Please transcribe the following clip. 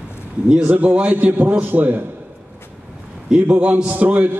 Не забывайте прошлое, ибо вам строить.